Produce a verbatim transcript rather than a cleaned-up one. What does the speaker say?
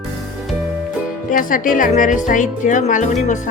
त्यासाठी लागणारे साहित्य: मालवणी मसाला.